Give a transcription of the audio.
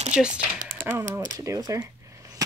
Just, I don't know what to do with her.